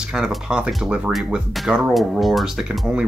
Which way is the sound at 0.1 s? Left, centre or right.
Centre.